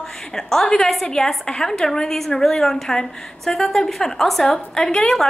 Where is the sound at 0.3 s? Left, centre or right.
Centre.